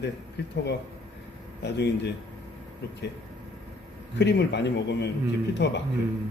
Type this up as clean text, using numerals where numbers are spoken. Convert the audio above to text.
필터가 나중에 이제 이렇게 크림을 많이 먹으면 이렇게 필터가 막혀요.